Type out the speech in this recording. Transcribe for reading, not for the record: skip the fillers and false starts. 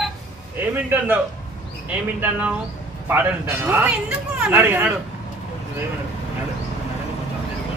ఏమింటున్నావు? ఏమింటున్నావు? పాటలు వింటున్నావా? నడు నడు. నడు.